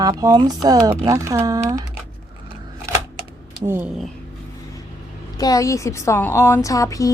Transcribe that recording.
พร้อมเสิร์ฟนะคะ นี่ แก้ว 22 ออนซ์ชาพรี